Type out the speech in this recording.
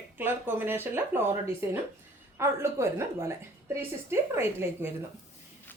Colour കോമ്പിനേഷനിൽ floral ഡിസൈനും outlook വരുന്നത് പോലെ 360 റേറ്റിലേക്ക് വരുന്നു.